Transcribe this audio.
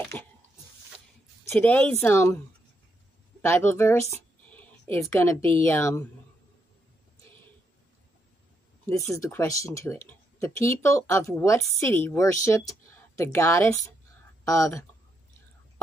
Today's Bible verse is going to be, this is the question to it. The people of what city worshipped the goddess of